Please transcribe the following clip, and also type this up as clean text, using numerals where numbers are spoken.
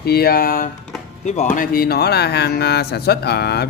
Thì cái vỏ này thì nó là hàng sản xuất ở.